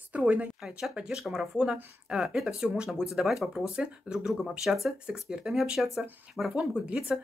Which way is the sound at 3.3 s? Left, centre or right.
Centre.